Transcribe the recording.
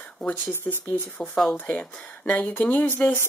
which is this beautiful fold here. Now you can use this.